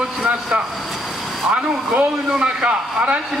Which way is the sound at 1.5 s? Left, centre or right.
Centre.